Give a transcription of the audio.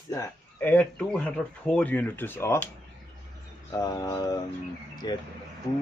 At 204 units of at.